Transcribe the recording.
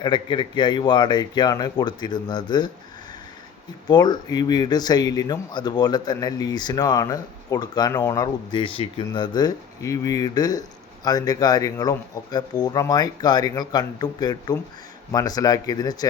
ഇടയ്ക്കിടയ്ക്കായി വാടകയ്ക്കാണ് കൊടുത്തിരുന്നത്. ഇപ്പോൾ ഈ വീട് സെയിലിനും അതുപോലെ തന്നെ ലീസിനുമാണ് കൊടുക്കാൻ ഓണർ ഉദ്ദേശിക്കുന്നത്. ഈ വീട് അതിന്റെ കാര്യങ്ങളും ഒക്കെ പൂർണ്ണമായി കാര്യങ്ങൾ കണ്ടും കേട്ടും മനസ്സിലാക്കിയതിന്.